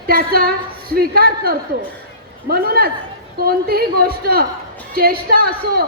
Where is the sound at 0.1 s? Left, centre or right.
Right.